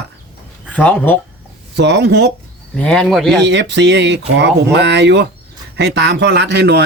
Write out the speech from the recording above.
26 26 แม่นงวดที่ มี FC ขอผมมาอยู่ ให้ตามพ่อรัฐให้หน่อย